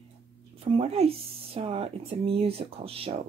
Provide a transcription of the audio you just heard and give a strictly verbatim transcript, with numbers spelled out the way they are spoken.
From what I saw, it's a musical show.